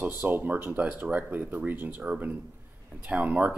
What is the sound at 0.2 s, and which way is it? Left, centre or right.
Speech, right.